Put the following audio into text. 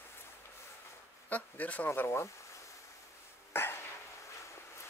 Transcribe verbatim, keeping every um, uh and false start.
Ah, there's another one.